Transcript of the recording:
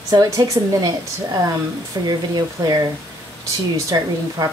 So it takes a minute for your video player to start reading properly.